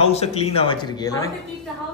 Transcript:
ஹவுஸை க்ளீனாக வச்சிருக்கீங்க. How to keep the house.